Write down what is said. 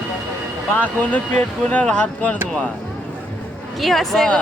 পা কোনে, পেট কোনে, আর হাত কোনে তোমার? কি হচ্ছে?